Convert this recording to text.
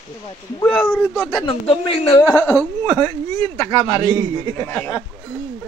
Bagri dotenam domeng na nyim taka mari.